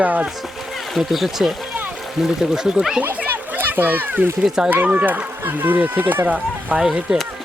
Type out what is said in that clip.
আজ মেতে উঠেছে নদীতে গোসল করতে। প্রায় 3 থেকে 4 কিলোমিটার দূরে থেকে তারা পায়ে হেঁটে।